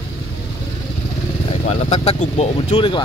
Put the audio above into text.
Đấy, gọi là tắc tắc cục bộ một chút đấy các bạn.